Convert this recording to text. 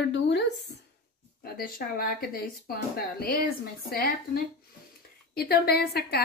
Verduras, pra deixar lá, que daí espanta lesma, inseto, né? E também essa